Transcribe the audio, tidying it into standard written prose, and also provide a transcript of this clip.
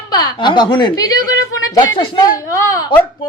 আব্বা। আব্বা শুনেন। ভিডিও করে ফোনে দেখছিস না? ও। ওর।